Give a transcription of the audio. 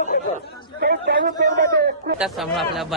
त्याचसमोर आपल्या.